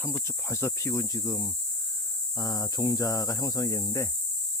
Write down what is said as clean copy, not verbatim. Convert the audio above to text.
산부추 벌써 피고 지금 종자가 형성이 됐는데.